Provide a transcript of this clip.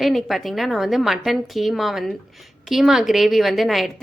இன்றைக்கி பார்த்திங்கன்னா நான் வந்து மட்டன் கீமா கிரேவி வந்து நான் எடுத்து.